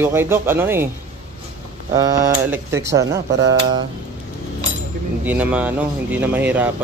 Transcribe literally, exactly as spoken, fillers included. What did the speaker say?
Okay, Doc, ano na eh. Uh, electric sana para hindi na maano, hindi na mahirapan.